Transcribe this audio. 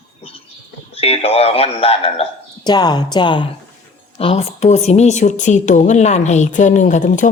สี่ตัวเงินล้านนั่นล่ะ จ้า จ้า เอา ปู่สิมีชุดสี่ตัวเงินล้านให้อีกเทื่อหนึ่งค่ะท่านผู้ชม